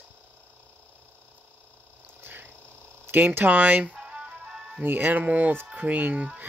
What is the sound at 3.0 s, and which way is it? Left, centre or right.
Speech, right.